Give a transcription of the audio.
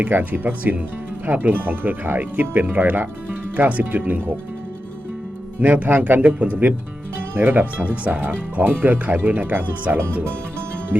การฉีดวัคซีนภาพรวมของเครือข่ายคิดเป็นร้อยละ 90.16 แนวทางการยกผลสัมฤทธิ์ในระดับสถานศึกษาของเครือข่ายบูรณาการศึกษาลำดวน มี